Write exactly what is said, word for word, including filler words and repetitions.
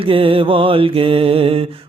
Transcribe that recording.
வாழ்க.